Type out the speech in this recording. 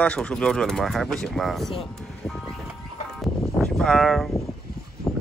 手术标准了吗？还不行吗？行。去吧。